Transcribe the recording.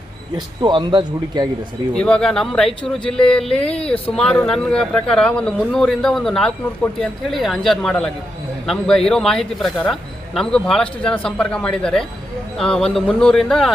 ಎಷ್ಟು ಅಂದಾಜು ಹೂಡಿಕೆ ಆಗಿದೆ ಸರ್ ಇವಾಗ? ಇವಾಗ ನಮ್ಮ ರಾಯಚೂರು ಜಿಲ್ಲೆಯಲ್ಲಿ ಸುಮಾರು ನನ್ನ ಪ್ರಕಾರ ಒಂದು 300ರಿಂದ ಒಂದು 400 ಕೋಟಿ ಅಂತ ಹೇಳಿ ಅಂದಾಜು ಮಾಡಲಾಗಿದೆ. ನಮ್ಗೆ ಇರೋ ಮಾಹಿತಿ ಪ್ರಕಾರ ನಮಗೂ ಬಹಳಷ್ಟು ಜನ ಸಂಪರ್ಕ ಮಾಡಿದ್ದಾರೆ. ಒಂದು 300ರಿಂದ.